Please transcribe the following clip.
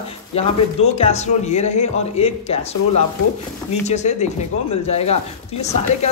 यहाँ पे दो कैसरोल ये रहे और एक कैसरोल आपको नीचे से देखने को मिल जाएगा। तो ये सारे।